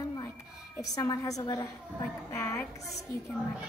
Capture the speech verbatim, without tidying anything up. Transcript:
Like if someone has a lot of like bags, you can like